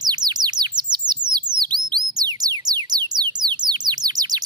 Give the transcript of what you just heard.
(no speech)